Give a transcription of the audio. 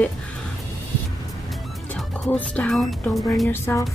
Wait till it cools down. Don't burn yourself.